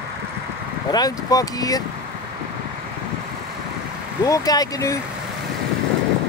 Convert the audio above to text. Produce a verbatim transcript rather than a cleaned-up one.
Ruimtepak hier. Doorkijken nu.